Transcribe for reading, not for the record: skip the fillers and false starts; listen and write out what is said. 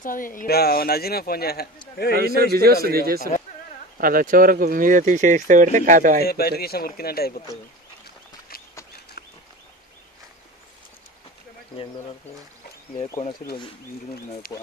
నజీనే phone చేసా. Busy వస్తుంది, చేస్తుంది. అలా వచ్చే వరకు మీద తీసేస్తే పెడితే ఖాతా. బయట తీసిన ఉరికిందంటే అయిపోతుంది. ఏ కొనసలు.